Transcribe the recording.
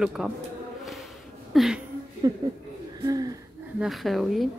لكم هنا خاويين.